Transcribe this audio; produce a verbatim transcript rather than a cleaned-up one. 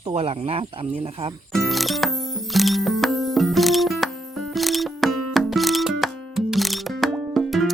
ตัวหลังหน้าตามนี้นะครับ